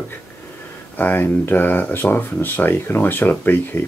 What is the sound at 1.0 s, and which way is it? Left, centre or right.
Speech, left.